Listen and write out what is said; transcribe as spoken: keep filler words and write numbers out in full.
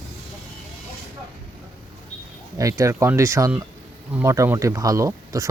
এইটার কন্ডিশন মোটামুটি ভালো। তো।